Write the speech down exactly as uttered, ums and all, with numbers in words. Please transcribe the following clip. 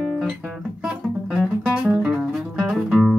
(no speech)